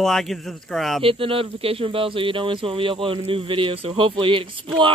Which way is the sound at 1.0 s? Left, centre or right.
Right.